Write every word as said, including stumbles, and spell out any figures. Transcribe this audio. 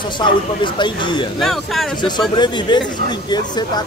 Sua saúde pra ver se tá em dia, né? Não, cara, se você sobreviver a esses brinquedos, você tá